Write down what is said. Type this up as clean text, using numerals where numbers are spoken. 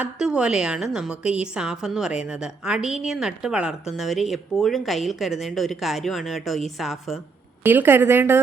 അതുപോലെയാണ് നമുക്ക് ഈ സാഫ് എന്ന് പറയുന്നത്. അഡീനിയം നട്ട് വളർത്തുന്നവർ എപ്പോഴും കയ്യിൽ കരുതേണ്ട ഒരു കാര്യമാണ് കേട്ടോ ഈ സാഫ്. കയ്യിൽ കരുതേണ്ടത്.